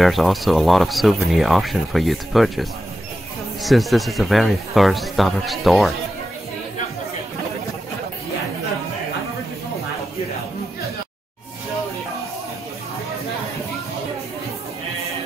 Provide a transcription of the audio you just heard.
There's also a lot of souvenir options for you to purchase, since this is the very first Starbucks store.